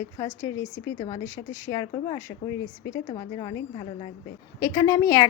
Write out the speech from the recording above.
ব্রেকফাস্টের রেসিপি তোমাদের সাথে শেয়ার করব। আশা করি রেসিপিটা তোমাদের অনেক ভালো লাগবে। এখানে আমি এক